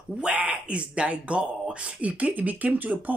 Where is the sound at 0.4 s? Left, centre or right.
Right.